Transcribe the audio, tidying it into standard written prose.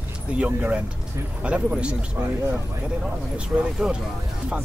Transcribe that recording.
the younger end. And everybody seems to be getting on, and it's really good.